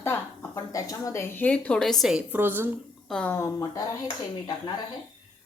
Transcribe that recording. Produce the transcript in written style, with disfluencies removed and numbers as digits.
आता आपण त्याच्यामध्ये हे थोडेसे फ्रोझन मटर आहेत, हे मी टाकणार आहे.